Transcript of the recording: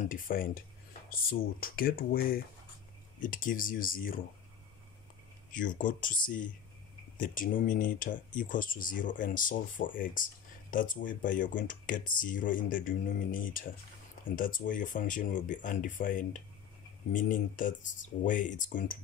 Undefined. So to get where it gives you 0, you've got to say the denominator equals to 0 and solve for x. That's whereby you're going to get 0 in the denominator, and that's where your function will be undefined, meaning that's where it's going to